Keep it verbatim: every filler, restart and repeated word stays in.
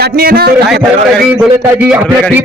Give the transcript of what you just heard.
सुंदर अशी फलंदाजी, गोलंदाजी आपल्या टीम.